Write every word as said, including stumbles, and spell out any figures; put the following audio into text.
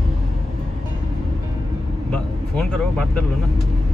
Phone करो, बात कर लो ना।